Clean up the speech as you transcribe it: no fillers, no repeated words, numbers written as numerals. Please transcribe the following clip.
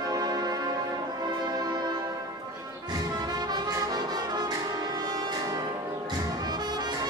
(no speech)